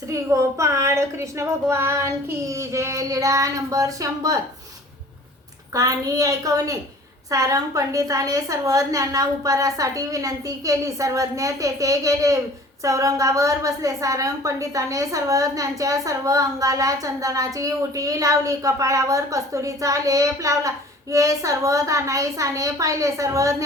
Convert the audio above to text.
श्री गोपाळ कृष्ण भगवान की जय. लीळा नंबर 100. कहाणी ऐकवणे. सारंग पंडिताने सर्वज्ञांना उपहारासाठी विनंती केली. सर्वज्ञ तेथे गेले. चौरंगावर बसले. सारंग पंडिताने सर्वज्ञांच्या सर्व अंगाला चंदनाची उटी लावली. कपाळावर कस्तुरीचा लेप लावला. हे सर्व अनायासाने पाहिले. सर्वज्ञ.